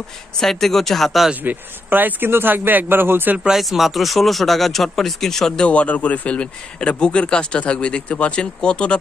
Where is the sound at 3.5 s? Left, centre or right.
Centre.